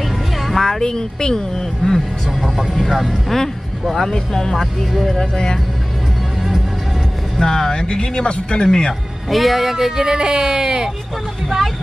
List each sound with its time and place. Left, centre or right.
0.0 s music: centre
0.8 s speech: left
1.9 s speech: centre
3.3 s speech: centre
7.4 s speech: centre
9.3 s speech: centre
10.0 s speech: right
11.4 s speech: centre